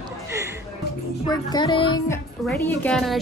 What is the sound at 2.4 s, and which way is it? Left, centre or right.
Speech, centre.